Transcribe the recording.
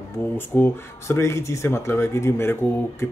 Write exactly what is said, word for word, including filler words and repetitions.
वो उसको सिर्फ एक ही चीज़ से मतलब है कि जी मेरे को।